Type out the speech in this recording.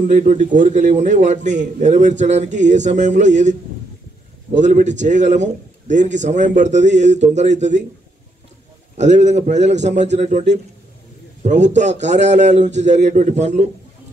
ఉండేటువంటి కోరికలు ఏమున్నాయి, వాటిని నెరవేర్చడానికి ఏ సమయంలో ఏది మొదలుపెట్టి చేయగలము, దేనికి సమయం పడుతుంది, ఏది తొందర అవుతుంది. అదేవిధంగా ప్రజలకు సంబంధించినటువంటి ప్రభుత్వ కార్యాలయాల నుంచి జరిగేటువంటి పనులు.